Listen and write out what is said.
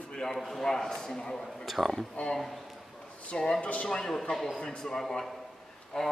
Out of glass, and I like that. Tom. So I'm just showing you a couple of things that I like.